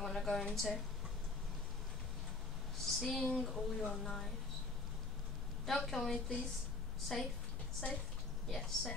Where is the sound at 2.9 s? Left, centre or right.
Centre.